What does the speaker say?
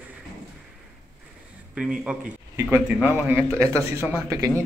Primi Oki. Y continuamos en esto. Estas sí son más pequeñitas.